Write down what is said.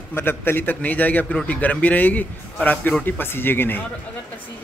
मतलब तली तक नहीं जाएगी, आपकी रोटी गर्म भी रहेगी और आपकी रोटी पसीजेगी नहीं। और अगर पसीज।